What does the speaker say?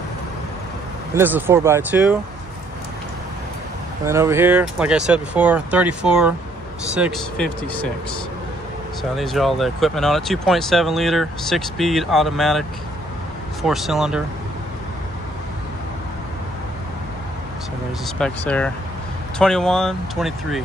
And this is a 4x2. And then over here, like I said before, 34,656. So these are all the equipment on it. 2.7 liter, 6-speed automatic, 4-cylinder. So there's the specs there. 21, 23.